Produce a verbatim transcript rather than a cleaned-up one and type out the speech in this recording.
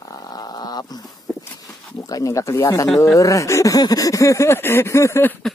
Mukanya nggak kelihatan, lur.